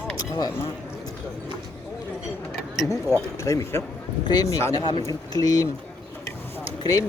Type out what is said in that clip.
อร่อยมาก Oh, cremig, ja? Cremig นะคะ มันเป็นครีม ครีม.